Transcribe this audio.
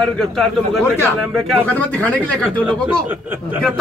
गिरफ्तार तो मुकदमा दिखाने के लिए करते हो लोगों को।